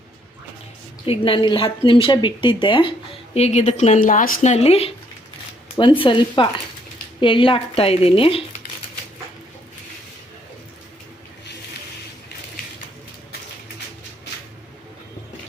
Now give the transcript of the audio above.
ಈಗ ನಾನಿಲ್ಲಿ 10 ನಿಮಿಷ ಬಿಟ್ಟಿದ್ದೆ. ಈಗ ಇದಕ್ಕೆ ನಾನು ಲಾಸ್ಟ್ನಲ್ಲಿ ಒಂದು ಸ್ವಲ್ಪ ಎಳ್ಳಾಕ್ತಾಯಿದ್ದೀನಿ.